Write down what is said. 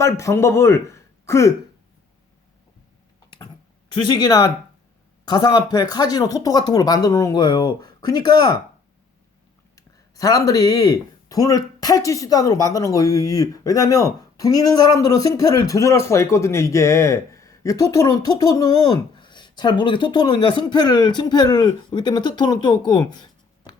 빨리 방법을 그 주식이나 가상화폐, 카지노, 토토 같은 걸로 만들어 놓은 거예요. 그러니까 사람들이 돈을 탈취 수단으로 만드는 거예요. 왜냐면 돈 있는 사람들은 승패를 조절할 수가 있거든요. 이게 토토는 잘 모르게 토토는 그냥 승패를 그렇기 때문에 토토는 조금.